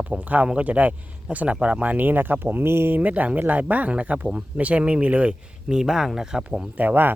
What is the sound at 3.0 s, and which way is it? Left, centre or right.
Speech, right.